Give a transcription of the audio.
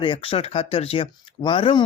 61 ખાતર છે. વારંવાર.